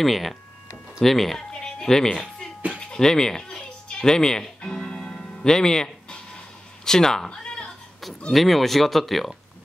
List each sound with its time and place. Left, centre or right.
0.0 s speech: centre
1.6 s music: centre
6.8 s speech: centre
7.2 s a sound: left
8.3 s speech: centre